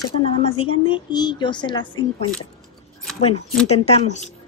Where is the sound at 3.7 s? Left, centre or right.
Left.